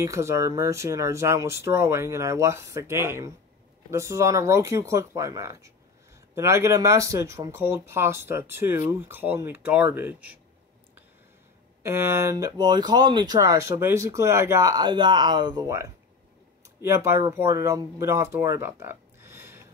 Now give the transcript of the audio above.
Because our Mercy and our Zen was throwing, and I left the game. This was on a Roku quick play match. Then I get a message from Cold Pasta 2 calling me garbage. And, well, he called me trash, so basically I got that out of the way. Yep, I reported him. We don't have to worry about that.